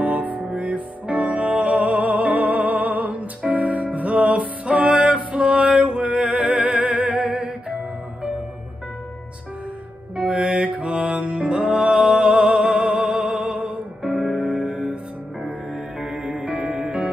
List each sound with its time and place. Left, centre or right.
0.0 s music: right
10.4 s mantra: right
10.9 s music: right
14.0 s music: centre; by 16.7 s right
16.8 s music: right